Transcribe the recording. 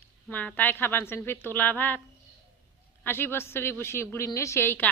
মা তাই খাবানছেন ফির তোলা ভাত। 80 বছরই বসি বুড়ি নিয়ে সেই।